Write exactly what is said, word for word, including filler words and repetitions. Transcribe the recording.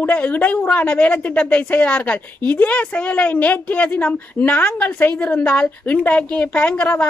இடையூறான வேலை திட்டத்தை செய்தார்கள். இதே செயலை நேற்றைய தினம் நாங்கள் செய்திருந்தால் இன்றைக்கு பயங்கரவாத